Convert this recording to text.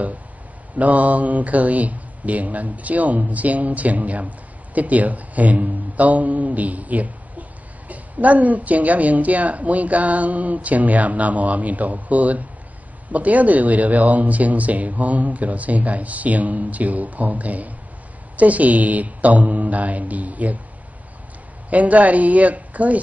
拢可以令咱众生称念得到现当利益。咱正念行者每工称念南无阿弥陀佛，目的就是为了要往生西方极乐世界成就菩提，这是当来利益。现在利益可以。